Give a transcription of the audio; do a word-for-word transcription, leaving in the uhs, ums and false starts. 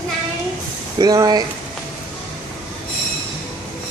Night. Good night.